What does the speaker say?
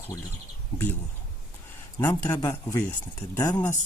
Кольору, білого. Нам треба вияснити, де в нас.